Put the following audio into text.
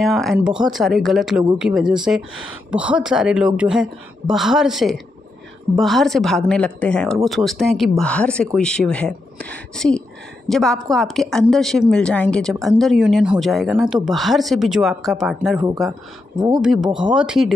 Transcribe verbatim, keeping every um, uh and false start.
And बहुत सारे गलत लोगों की वजह से बहुत सारे लोग जो है बाहर से बाहर से भागने लगते हैं और वो सोचते हैं कि बाहर से कोई शिव है। सी, जब आपको आपके अंदर शिव मिल जाएंगे, जब अंदर यूनियन हो जाएगा ना, तो बाहर से भी जो आपका पार्टनर होगा वो भी बहुत ही।